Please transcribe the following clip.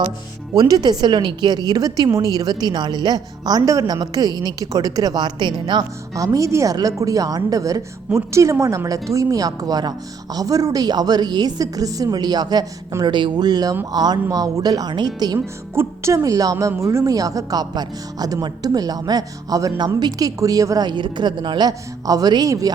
1 தெசலோனிக்கேயர் 23:24 ஆண்டவர் நமக்கு இன்னைக்கு கொடுக்கிற வார்த்தை என்னன்னா, அமைதி அருளக்கூடிய ஆண்டவர் முற்றிலுமா நம்மளை தூய்மையாக்குவாராம். அவர் இயேசு கிறிஸ்துவின் வழியாக நம்மளுடைய உள்ளம், ஆன்மா, உடல் அனைத்தையும் குற்றம் இல்லாமல் முழுமையாக காப்பார். அது மட்டும் இல்லாமல் அவர் நம்பிக்கைக்குரியவராக இருக்கிறதுனால அவரே.